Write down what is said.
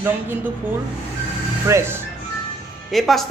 একদম কিন্তু full fresh. এই পাশ।